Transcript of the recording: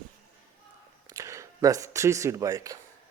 ନା, three seat bike.